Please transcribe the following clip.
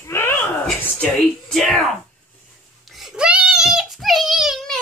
Stay down! Green screen.